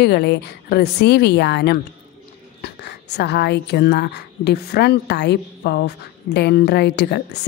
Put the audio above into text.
കളെ റിസീവ് ചെയ്യാനും സഹായിക്കുന്ന different type of ഡെൻഡ്രൈറ്റുകൾ.